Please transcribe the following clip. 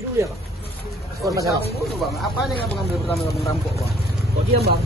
Dulu ya, Bang. Korban Bang. Bang, apa yang abang ambil pertama abang rampok, Bang? Kok diam, Bang?